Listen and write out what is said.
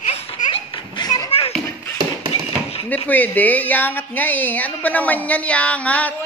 Hindi pwede. Iangat nga eh. Ano ba naman yan iangat?